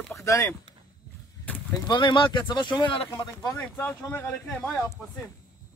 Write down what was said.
פחדנים. אתם גברים, מה? כי הצבא שומר עליכם, אתם גברים, צה"ל שומר עליכם, מה יא אפסים?